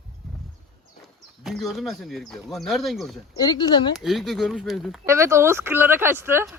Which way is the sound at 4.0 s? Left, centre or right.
Centre.